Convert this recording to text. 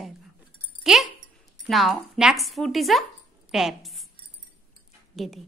Okay, now next fruit is a grapes. ये देखिए।